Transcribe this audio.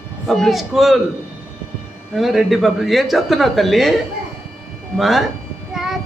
Public school, Reddy public. ఏం చెప్తున్నావు తల్లి? మా?